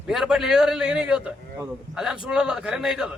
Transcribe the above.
ಬೇರೆ ಬಡ್ಲಿ ಹೇಳಿದಾರಿಲ್ಲ ಏನೇ ಇವತ್ತು? ಅದೇನು ಸುಳ್ಳಲ್ಲ, ಅದು ಖರೇನ ಐತೆ ಅದು.